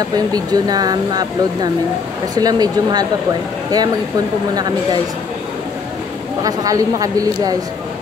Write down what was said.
Po yung video na ma-upload namin. Kasi lang medyo mahal pa po eh. Kaya mag-ipon po muna kami, guys. Baka sakaling makabili, guys.